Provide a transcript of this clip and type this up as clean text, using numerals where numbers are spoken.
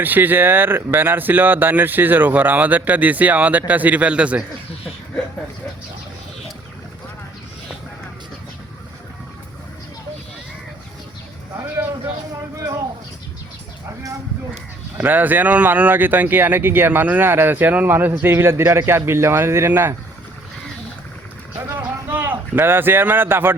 শীষের ব্যানার ছিল ধানের শীষের উপর, আমাদেরটা দিছি, আমাদেরটা ছিঁড়ে ফেলতেছে। রাজা চেয়ারম্যান মানুষ নাকি তুই কি এনে কি গিয়ার মানুষ না? রাজা চেয়ারম্যান মানুষ ছিঁড়ে ফেলে দিলে আর কি আর বিল্লা মানুষ দিলেন না? রাজা চেয়ারম্যানের দাফট।